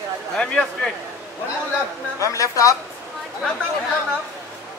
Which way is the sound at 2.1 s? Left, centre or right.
Left.